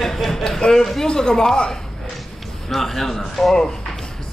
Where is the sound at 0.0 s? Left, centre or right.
Centre.